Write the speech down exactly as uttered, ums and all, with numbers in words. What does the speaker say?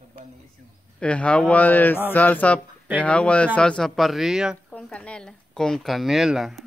Es agua de salsa, es agua de salsa parrilla. Con canela. Con canela.